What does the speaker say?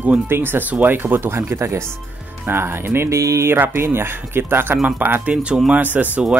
Gunting sesuai kebutuhan kita guys. Nah, ini dirapiin ya. Kita akan manfaatin cuma sesuai.